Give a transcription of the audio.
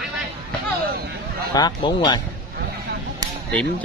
Phát 4 ngoài. Điểm.